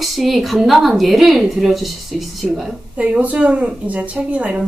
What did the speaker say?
혹시 간단한 예를 들려주실 수 있으신가요? 네, 요즘 이제 책이나 이런